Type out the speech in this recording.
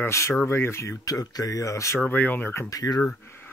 A survey, if you took the survey on their computer.